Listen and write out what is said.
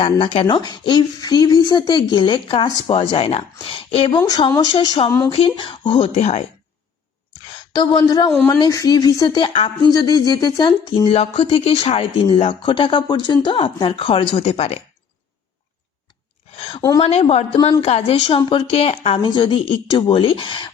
না কেন, এই ফ্রি ভিসাতে গেলে কাজ পাওয়া যায় না এবং সমস্যার সম্মুখীন হতে হয়। তো বন্ধুরা, ওমানের ফ্রি ভিসাতে আপনি যদি যেতে চান, 3 লক্ষ থেকে 3.5 লক্ষ টাকা পর্যন্ত আপনার খরচ হতে পারে। ওমানের বর্তমান কাজের সম্পর্কে আমি যদি একটু বলি,